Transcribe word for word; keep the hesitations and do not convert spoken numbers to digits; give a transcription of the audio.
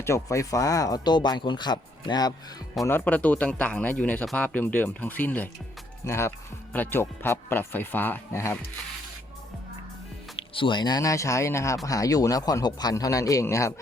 จกไฟฟ้าออโต้บานคนขับนะครับหัวน็อตประตูต่างๆนะอยู่ในสภาพเดิมๆทั้งสิ้นเลย นะครับ กระจกพับปรับไฟฟ้านะครับ สวยนะน่าใช้นะครับ หาอยู่นะผ่อน หกพัน เท่านั้นเองนะครับ